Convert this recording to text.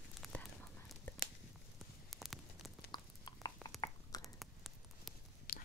Ten moment.